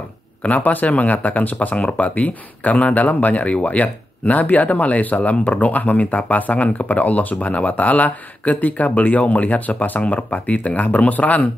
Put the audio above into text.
Kenapa saya mengatakan sepasang merpati? Karena dalam banyak riwayat, Nabi Adam alaihissalam berdoa meminta pasangan kepada Allah Subhanahu wa Ta'ala ketika beliau melihat sepasang merpati tengah bermesraan.